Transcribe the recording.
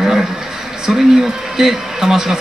それによって玉鷲が。